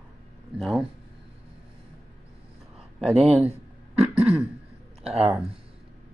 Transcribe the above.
No. And then.